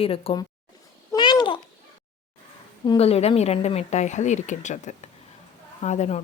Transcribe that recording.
இருக்கும்? 4. உங்களிடம் 2 மிட்டாய்கள் இருக்கின்றது. அதனுடைய.